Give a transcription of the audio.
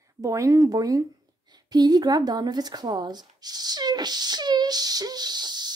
Boing, boing. Petey grabbed on with his claws.